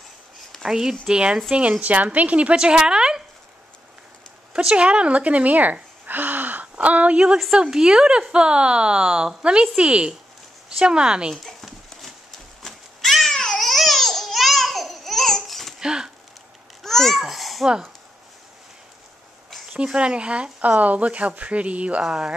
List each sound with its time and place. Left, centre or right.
0.7 s a woman's voice: centre
4.6 s a woman's voice: right
12.6 s cat: centre
13.6 s babbling: centre
15.8 s a sound: centre
16.8 s babbling: centre
17.2 s a sound: centre
19.8 s a woman's voice: centre
22.0 s a woman's voice: centre